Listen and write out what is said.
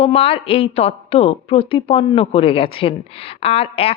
তোমার এই তত্ত্ব প্রতিপন্ন করে গেছেন। আর।